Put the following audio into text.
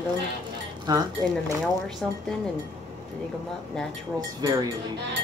Huh? In the mail or something and dig them up natural. It's very illegal.